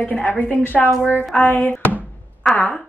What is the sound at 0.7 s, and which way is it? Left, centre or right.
Speech, centre.